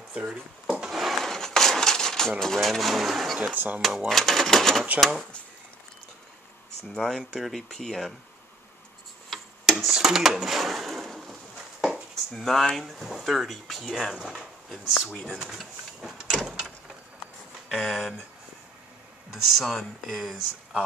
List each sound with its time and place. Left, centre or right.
0.1 s a sound: right
0.9 s a sound: centre
3.5 s speech: right
4.1 s speech: centre
7.0 s speech: centre
9.3 s tick-tock: centre
9.9 s speech: centre
11.8 s a sound: centre
12.8 s speech: centre
15.4 s printer: centre
16.4 s a sound: centre
17.6 s speech: centre
19.3 s speech: centre
20.2 s speech: centre